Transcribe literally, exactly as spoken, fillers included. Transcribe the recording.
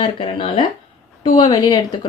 இருக்கிறனால டூவை வெளியில் எடுத்துக்கிறோம்.